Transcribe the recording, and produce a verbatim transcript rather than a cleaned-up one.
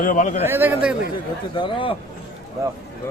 ভালো করে। দেখেন দেখেন দেখেন।